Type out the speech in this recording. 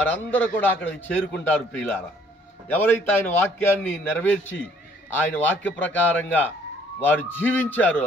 వారందరూ కూడా అక్కడికి చేరుకుంటారు ప్రియులారా. ఎవరైతే ఆయన వాక్యాన్ని నెరవేర్చి ఆయన వాక్య ప్రకారంగా వారు జీవించారో.